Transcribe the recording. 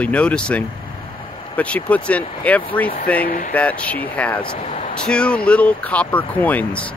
Noticing, but she puts in everything that she has. Two little copper coins.